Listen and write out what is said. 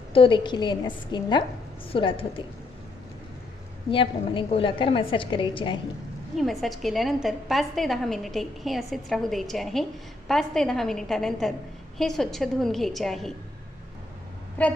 तो देखील येण्यास स्किनला सुरुवात होते. याप्रमाणे गोलाकार मसाज करायचे आहे. ही मसाज केल्यानंतर 5 ते 10 मिनिटे हे असेच राहू द्यायचे आहे. 5 ते 10 मिनिटानंतर हे स्वच्छ धुवून घ्यायचे आहे.